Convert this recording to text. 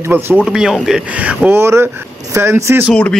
Suit भी होंगे और फैंसी सूट भी।